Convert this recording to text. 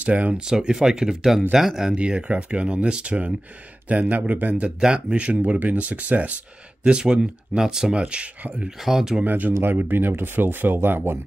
Down. So if I could have done that anti-aircraft gun on this turn, then that would have meant that that mission would have been a success. This one, not so much. Hard to imagine that I would have been able to fulfill that one.